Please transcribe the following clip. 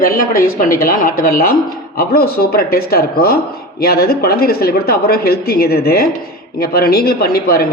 வெல்லம் கூட யூஸ் பண்ணிக்கலாம், நாட்டு வெல்லம். அவ்வளோ சூப்பராக டேஸ்ட்டாக இருக்கும். அதாவது குழந்தைகளுக்கு சொல்லி கொடுத்தா அவ்வளோ ஹெல்த்திங்க இது. இங்கே பாருங்கள், நீங்களும் பண்ணி பாருங்கள்.